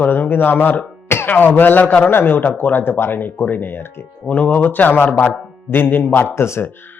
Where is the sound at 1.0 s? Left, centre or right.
Left.